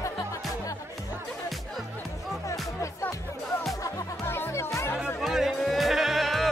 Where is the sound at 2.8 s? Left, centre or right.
Left.